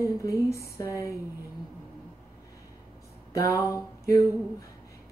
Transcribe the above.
Simply saying, don't you